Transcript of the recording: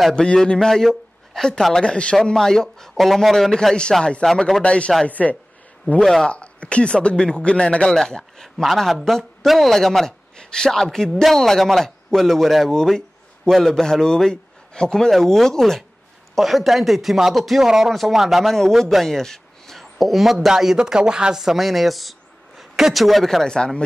Aabayeeli maayo, xitaa laga xishoon maayo oo lama orayo ninkaa ishaa haysa ama gabadhaa ishaa haysee, waa kiis adag baynu ku gelinaya, naga leexya. Macnaha dad dan lagama leh, shacabkii dan lagama leh, waa la waraaboobay, waa la bahaloobay. Xukuumad awood u leh oo xitaa intay timaado tii hore oranaysa waan dhaamaan, awood baan yeeshay, oo ummaddaa iyo dadka waxaas samaynaya ka jawaabi karaysaana.